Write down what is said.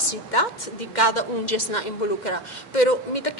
Capacidad di cada un di esnan involucra. Pero mi ta.